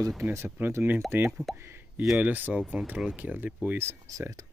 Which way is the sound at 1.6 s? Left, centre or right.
Right.